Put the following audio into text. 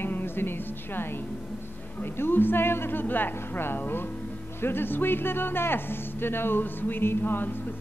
In his chain. They do say a little black crow built a sweet little nest in old Sweeney Todd's.